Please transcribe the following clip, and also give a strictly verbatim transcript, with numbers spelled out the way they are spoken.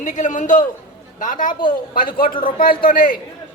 ఎన్నికల ముందు దాదాపు పది కోట్ల రూపాయలతోనే.